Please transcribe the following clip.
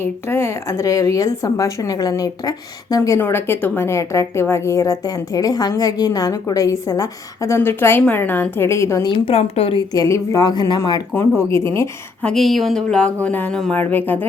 ಇಟ್ಟರೆ, ಅಂದರೆ ರಿಯಲ್ ಸಂಭಾಷಣೆಗಳನ್ನು ಇಟ್ಟರೆ ನಮಗೆ ನೋಡೋಕ್ಕೆ ತುಂಬಾ ಅಟ್ರಾಕ್ಟಿವ್ ಆಗಿ ಇರುತ್ತೆ ಅಂಥೇಳಿ. ಹಾಗಾಗಿ ನಾನು ಕೂಡ ಈ ಸಲ ಅದೊಂದು ಟ್ರೈ ಮಾಡೋಣ ಅಂಥೇಳಿ ಇದೊಂದು ಇಂಪ್ರಾಂಪ್ಟು ರೀತಿಯಲ್ಲಿ ವ್ಲಾಗನ್ನು ಮಾಡ್ಕೊಂಡು ಹೋಗಿದ್ದೀನಿ. ಹಾಗೆ ಈ ಒಂದು ವ್ಲಾಗು ನಾನು ಮಾಡಬೇಕಾದ್ರೆ.